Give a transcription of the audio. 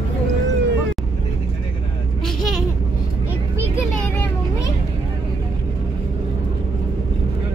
एक पिक ले रहे हैं मम्मी।